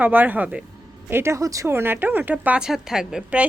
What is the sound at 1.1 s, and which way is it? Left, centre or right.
Speech, right.